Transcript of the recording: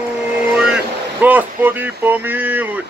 Господи помилуй.